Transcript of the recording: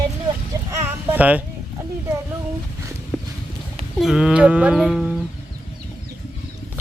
เลือดจนอามเบิด ใช่ อันนี้เด้ลุง นี่จุดวันนี้.